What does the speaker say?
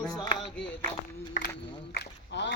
సాగేదం.